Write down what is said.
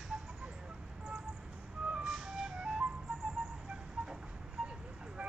We